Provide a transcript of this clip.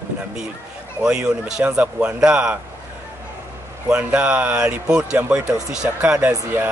12. Kwa hiyo nimeshaanza kuandaa ripoti ambayo itahusisha kada ya.